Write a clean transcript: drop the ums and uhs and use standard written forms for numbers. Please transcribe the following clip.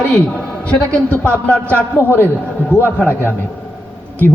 বাড়ি সেটা কিন্তু পাবনার চাটমোহরের গোয়াখাড়া গ্রামে। কি?